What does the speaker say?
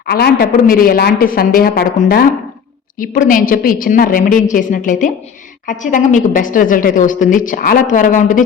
అలాంటప్పుడు మీరు ఎలాంటి సందేహపడకుండా ఇప్పుడు నేను చెప్పి ఈ చిన్న రెమెడీని చేసినట్లయితే ఖచ్చితంగా మీకు బెస్ట్ రిజల్ట్ అయితే వస్తుంది. చాలా త్వరగా ఉంటుంది.